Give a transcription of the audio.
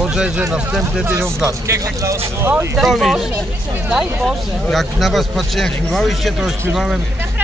Boże, że następne 1000 lat. Oj, daj Boże, daj Boże. Jak na was patrzyłem, jak śpiewałyście, to śpiewałem.